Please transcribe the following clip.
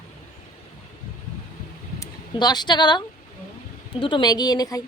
10 টাকা দাও, দুটো ম্যাগি এনে খাই।